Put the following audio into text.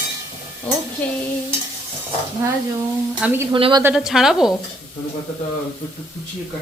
ওকে, ভাজো। আমি কি ধনে পাতাটা ছাড়াবো? ধনে পাতাটা অল্প একটু কুচিয়ে।